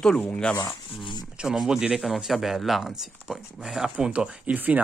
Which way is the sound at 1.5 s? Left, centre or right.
Centre.